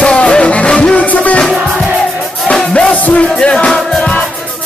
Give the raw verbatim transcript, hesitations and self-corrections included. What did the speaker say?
You to me, next week, yeah.